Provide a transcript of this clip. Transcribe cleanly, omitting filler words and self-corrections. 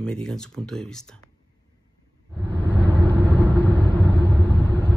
Me digan su punto de vista.